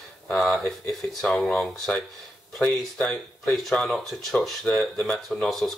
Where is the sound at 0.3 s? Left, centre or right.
Centre.